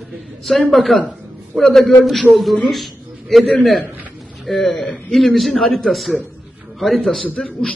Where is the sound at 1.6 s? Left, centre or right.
Centre.